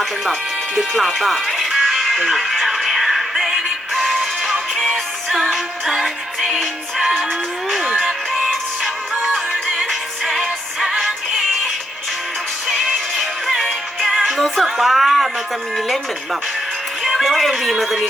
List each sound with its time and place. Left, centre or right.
0.8 s music: centre
7.7 s music: centre
8.8 s music: centre
12.8 s music: centre
14.3 s a woman's voice: centre
17.0 s speech: centre